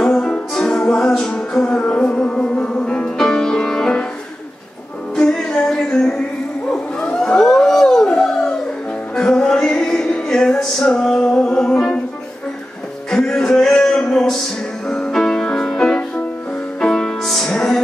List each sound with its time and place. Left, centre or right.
0.0 s music: centre
5.1 s music: centre
6.7 s a sound: centre
9.1 s music: centre
13.1 s a sound: centre
14.9 s music: centre